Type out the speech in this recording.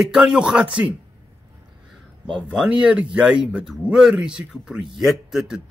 Jy kan jou gat sien. Maar wanneer jy met hoë risiko projekte te